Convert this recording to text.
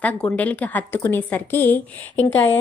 గుండెలకి హత్తుకునేసరికి ఇంకా.